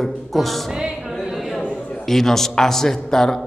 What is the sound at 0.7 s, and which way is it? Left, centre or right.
Music, centre.